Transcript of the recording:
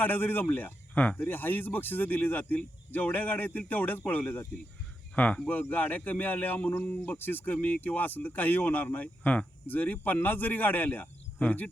गाड्या जरी जमल्या तरी हाईच बक्षिसं दिली जातील. जेवढ्या गाड्या येतील तेवढ्याच पळवल्या जातील. गाड्या कमी आल्या म्हणून बक्षीस कमी किंवा असलं काही होणार नाही. जरी 50 जरी गाड्या आल्या तरी जी.